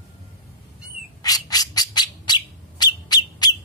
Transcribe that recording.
(no speech)